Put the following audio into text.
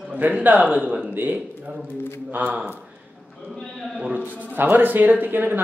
ரெண்டாவது வந்து ஒரு தவறு செய்யறதுக்கு எனக்கு.